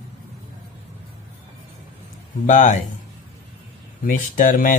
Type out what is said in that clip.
By Mr.